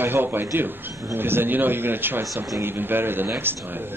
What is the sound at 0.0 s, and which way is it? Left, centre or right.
A man's voice, right.